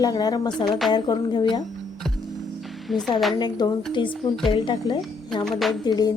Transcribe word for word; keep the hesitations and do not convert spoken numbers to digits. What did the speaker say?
लागणारा मसाला तयार करून घेऊया. मी साधारण एक दोन टीस्पून तेल टाकलं आहे. यामध्ये एक दीड.